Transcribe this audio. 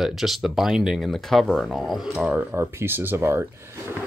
Just the binding and the cover and all are pieces of art.